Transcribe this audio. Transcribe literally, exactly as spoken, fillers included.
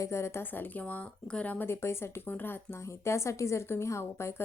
करत असाल किंवा घरामध्ये पैसा टिकून राहत नाही, त्यासाठी जर तुम्ही हा उपाय.